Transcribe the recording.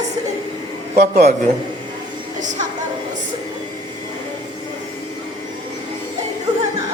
কত আগে? 7-8 বছর। এই দুখানা।